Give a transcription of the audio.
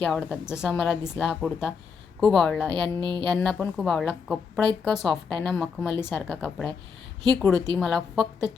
आवडतात. जसा मला दिसला हा कुर्ता खूप आवडला, यांना पण खूप आवडला. कपडा इतका सॉफ्ट आहे ना, मखमलीसारखा कपडा आहे. ही कुर्ती मला फक्त.